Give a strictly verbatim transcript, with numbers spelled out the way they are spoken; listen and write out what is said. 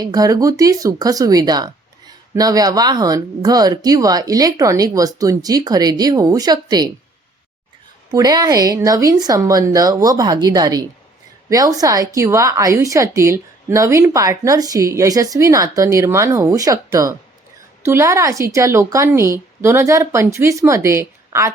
घरगुती सुखसुविधा, नव्या वाहन, घर किंवा इलेक्ट्रॉनिक वस्तूंची खरेदी होऊ शकते. पुढे आहे नवीन संबंध व भागीदारी. व्यवसाय किंवा आयुष्यातील नवीन पार्टनरशी यशस्वी नातं निर्माण होऊ शकतं. तुला राशीच्या लोकांनी दोन हजार पंचवीसमध्ये.